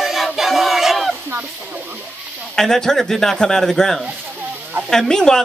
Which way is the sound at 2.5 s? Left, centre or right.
Centre.